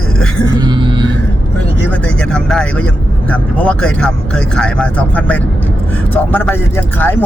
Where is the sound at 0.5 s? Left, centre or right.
Centre.